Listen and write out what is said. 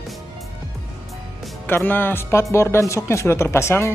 Karena spatbor dan soknya sudah terpasang,